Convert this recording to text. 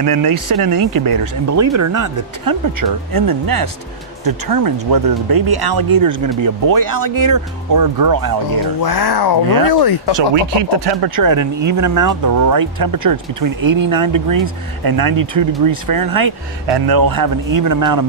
And then they sit in the incubators, and believe it or not, the temperature in the nest determines whether the baby alligator is going to be a boy alligator or a girl alligator. Oh, wow, really? So we keep the temperature at an even amount, the right temperature. It's between 89 degrees and 92 degrees Fahrenheit, and they'll have an even amount of